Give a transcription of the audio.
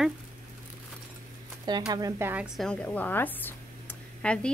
That I have in a bag so I don't get lost. I have